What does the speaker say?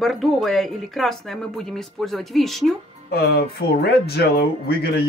Бордовое или красное мы будем использовать вишню. For red jello, we're gonna